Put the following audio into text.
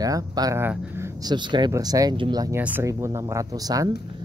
Para subscriber saya yang jumlahnya 1.600-an.